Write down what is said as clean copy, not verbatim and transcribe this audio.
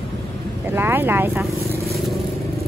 แต่หลายหลายค่ะ